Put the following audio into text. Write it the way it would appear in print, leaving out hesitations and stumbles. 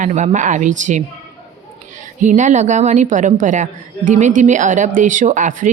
માનવામાં આવે છે. હિના લગાવવાની પરંપરા ધીમે ધીમે અરબ દેશો, આફ્રિકા.